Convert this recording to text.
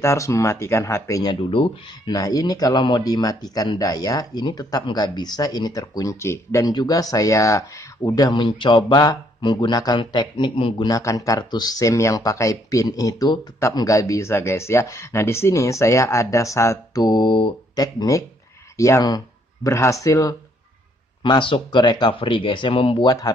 Kita harus mematikan HP-nya dulu. Nah, ini kalau mau dimatikan daya, ini tetap nggak bisa, ini terkunci. Dan juga saya udah mencoba menggunakan teknik menggunakan kartu SIM yang pakai PIN itu tetap nggak bisa guys ya. Nah, di sini saya ada satu teknik yang berhasil masuk ke recovery guys, yang membuat